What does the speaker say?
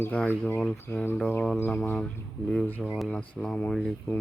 Guys all, friend all, আমার views all, আসসালামু আলাইকুম।